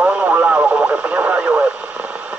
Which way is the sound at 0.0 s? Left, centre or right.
Right.